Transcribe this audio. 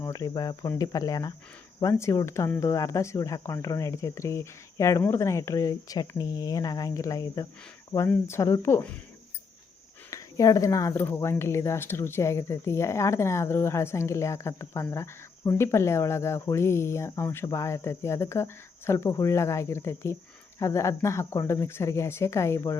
ನೋಡಿರಿ ಪುಂಡಿ ಪಲ್ಯನ. ಒಂದು ಸಿವುಡ್ ತಂದು ಅರ್ಧ ಸಿವುಡ್ ಹಾಕ್ಕೊಂಡ್ರು ನಡಿತೈತೆ ರೀ. 2-3 ದಿನ ಇಟ್ಟರು ಚಟ್ನಿ ಏನಾಗಂಗಿಲ್ಲ. ಇದು ಒಂದು ಸ್ವಲ್ಪ 2 ದಿನ ಆದರೂ ಹೋಗಂಗಿಲ್ಲ, ಇದು ಅಷ್ಟು ರುಚಿಯಾಗಿರ್ತೈತಿ. 2 ದಿನ ಆದರೂ ಹಳಸಂಗಿಲ್ಲ. ಯಾಕಂತಪ್ಪ ಅಂದ್ರೆ ಪುಂಡಿ ಪಲ್ಯ ಒಳಗೆ ಹುಳಿ ಅಂಶ ಭಾಳ ಇರ್ತೈತಿ, ಅದಕ್ಕೆ ಸ್ವಲ್ಪ ಹುಳ್ಳಗಾಗಿರ್ತೈತಿ. ಅದನ್ನ ಹಾಕ್ಕೊಂಡು ಮಿಕ್ಸರ್ಗೆ ಹಸೆಕಾಯಿ.